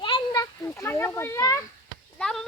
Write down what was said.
আমাকে বললো।